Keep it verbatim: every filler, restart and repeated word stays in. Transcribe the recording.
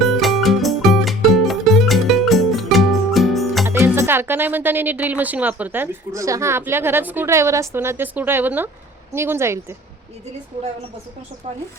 आता यांचा कारखाना आहे म्हणताना यांनी ड्रिल मशीन वापरतात. हा, आपल्या घरात स्क्रू ड्रायव्हर असतो ना, ते स्क्रू ड्रायव्हरनं निघून जाईल ते. इझिली स्क्रू ड्रायव्हरनं बसू पण शकतो आणि.